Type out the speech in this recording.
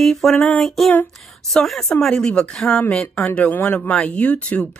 49. So I had somebody leave a comment under one of my YouTube